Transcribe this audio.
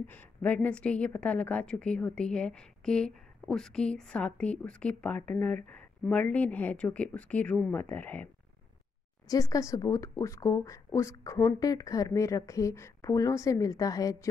Wednesday ये पता लगा चुकी होती है कि उसकी साथी, उसकी पार्टनर मर्लिन है, जो कि उसकी रूम मदर है, जिसका सबूत उसको उस हॉन्टेड घर में रखे फूलों से मिलता है।